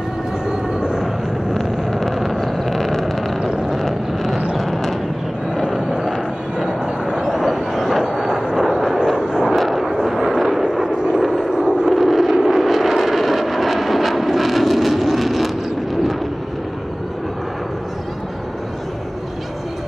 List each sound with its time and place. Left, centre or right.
0.5 s vehicle: centre
1.5 s vehicle: centre
2.4 s a sound: centre
3.3 s vehicle: centre
3.7 s vehicle: centre
5.8 s vehicle: centre
7.1 s vehicle: centre
9.5 s a sound: centre
11.0 s vehicle: centre
11.9 s vehicle: centre